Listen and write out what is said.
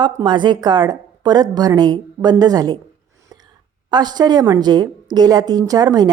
माझे कार्ड परत भरणे बंद झाले. आश्चर्य म्हणजे गेल्या 3-4 महिन्या.